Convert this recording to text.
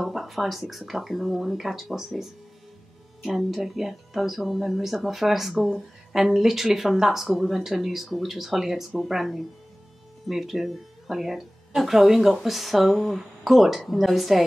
About 5, 6 o'clock in the morning, catch buses. And yeah, those were all memories of my first school. And literally from that school, we went to a new school, which was Holyhead School, brand new. Moved to Holyhead. Growing up was so good in those days.